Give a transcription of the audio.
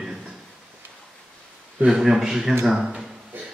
Które mówią, proszę księdza,